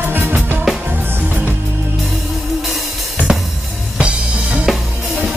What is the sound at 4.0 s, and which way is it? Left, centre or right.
Music, right.